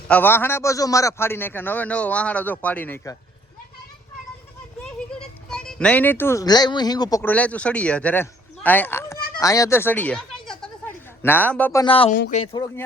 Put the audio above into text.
આ વાહણા બસો મારા ફાડી નાખ્યા, નવે નવો વાહણા જો ફાડી નાખ્યા. નહીં નહીં, તું લઈ, હું હિંગુ પકડું, લઈ તું સડીએ અત્યારે. અહીંયા અત્યારે સડીએ. ના બાપા ના, હું કઈ થોડોક.